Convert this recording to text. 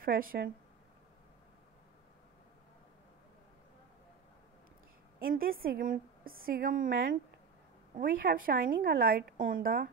Fashion. In this segment, we have shining a light on the